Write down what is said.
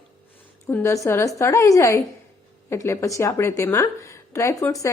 ગુંદર સરસ તળાઈ જાય એટલે પછી આપણે તેમાં ડ્રાયફ્રૂટ્સ.